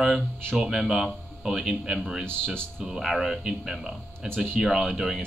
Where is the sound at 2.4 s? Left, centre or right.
Centre.